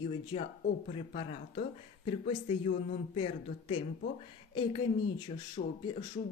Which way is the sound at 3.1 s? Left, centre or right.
Centre.